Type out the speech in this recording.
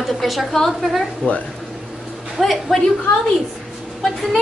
The fish are called for her? What? What do you call these? What's the name?